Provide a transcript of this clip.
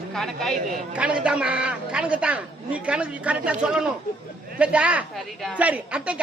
கணக்கா இது? கணக்கு தாம்மா, கணக்கு தான். நீ கணக்கு கரெக்டா சொல்லணும், சரிதா? சரிடா. சரி, அட்டை.